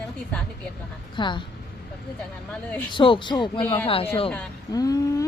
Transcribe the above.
วันที่31เหรอคะ ค่ะ ก็คือจากนั้นมาเลย โชคโชคแม่นบ่ค่ะ แม่น โชค ค่ะ อืม